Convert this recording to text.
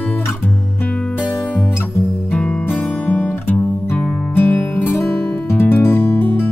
(no speech)